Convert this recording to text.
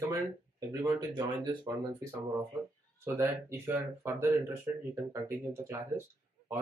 Recommend everyone to join this 1 month free summer offer so that if you are further interested, you can continue the classes.